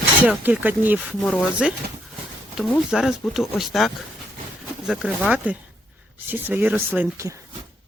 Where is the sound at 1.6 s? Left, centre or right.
Centre.